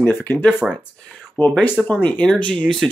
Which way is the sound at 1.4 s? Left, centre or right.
Left.